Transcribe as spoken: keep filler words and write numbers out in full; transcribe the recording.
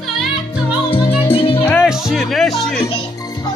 哎，行，哎行。